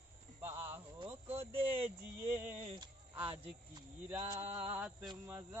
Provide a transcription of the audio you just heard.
बाहों को दीजिए आज की रात मजा।